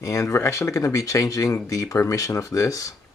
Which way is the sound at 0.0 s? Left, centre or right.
Left.